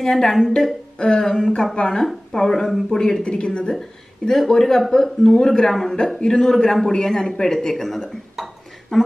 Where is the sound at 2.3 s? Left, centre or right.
Centre.